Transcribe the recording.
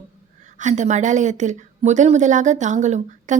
அந்த மடாலயத்தில் முதல் முதலாக தாங்களும்.